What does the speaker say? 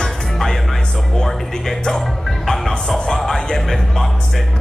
I and I support in the ghetto. And I suffer IMF box set.